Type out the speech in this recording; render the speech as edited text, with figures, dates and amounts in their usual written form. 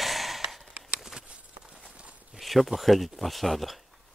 Еще походить по саду.